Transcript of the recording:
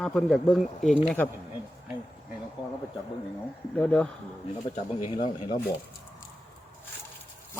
เพิ่นอยากเบิ่งเองนะครับ ให้หลวงพ่อเราไปจับเบิ่งเองเอา เดี๋ยว ให้เราไปจับเบิ่งเอง ให้เราบอก